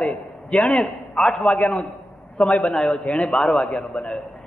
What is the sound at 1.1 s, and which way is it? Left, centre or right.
A man's voice, centre.